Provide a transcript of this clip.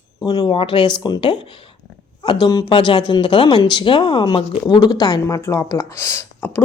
కొంచెం వాటర్ వేసుకుంటే ఆ దుంప జాతి ఉంది కదా, మంచిగా ఉడుకుతాయి అన్నమాట లోపల. అప్పుడు.